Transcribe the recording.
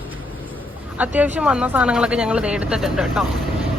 അത്യാവശ്യം വന്ന സാധനങ്ങളൊക്കെ ഞങ്ങൾ എടുത്തിട്ടുണ്ട് കേട്ടോ.